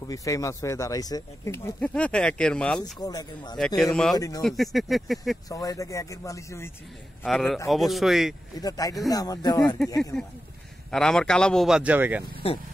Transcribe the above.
খুবই ফেমাস হয়ে দাঁড়াইছে। একের মাল, একের মাল। সবাই এটাকে একের মাল হিসেবেই চিনে। আর অবশ্যই এটা টাইটেলটা আমার দেওয়া আর কি, একের মাল। আর আমার কালা বউ বাদ যাবে কেন?